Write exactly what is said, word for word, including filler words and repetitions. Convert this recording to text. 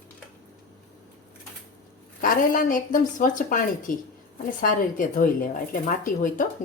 કારેલાને એકદમ સ્વચ્છ પાણીથી અને સારી રીતે ધોઈ લેવા, એટલે માટી હોય તો.